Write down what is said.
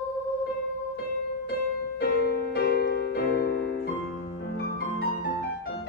(no speech)